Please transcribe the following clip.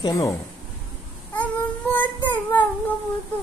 কেন?